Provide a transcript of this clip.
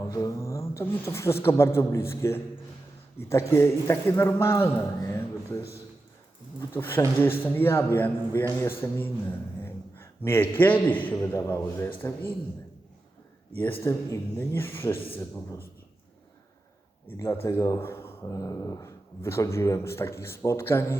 To mi to wszystko bardzo bliskie i takie normalne, nie? Bo to wszędzie jestem ja, bo ja nie jestem inny. Nie? Mnie kiedyś się wydawało, że jestem inny. Jestem inny niż wszyscy po prostu. I dlatego wychodziłem z takich spotkań.